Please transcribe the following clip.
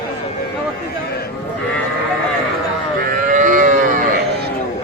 (no speech)